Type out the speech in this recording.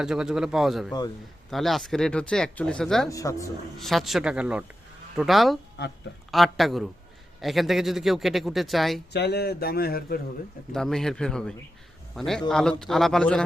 যোগাযোগ করলে পাওয়া যাবে। পাওয়া যাবে। তাহলে আজকে রেট হচ্ছে 41,700 700 টাকার লট, টোটাল 8টা। 8টা গরু। এখান থেকে যদি কেউ কেটে কুটে চায়, চাইলে দামে হেরফের হবে। দামে হেরফের হবে, মানে কিন্তু আমার তো আলাপ আলোচনা।